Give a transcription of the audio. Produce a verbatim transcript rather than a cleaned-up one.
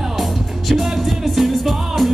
She looked innocent as far.